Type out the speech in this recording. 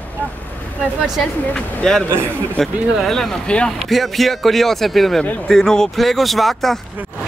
Ja. Må jeg få et selfie med dem? Ja, det må jeg. Vi hedder Allan og Per. Per, Pia, gå lige over og tag et billede med dem. Det er Novoplegos vagter.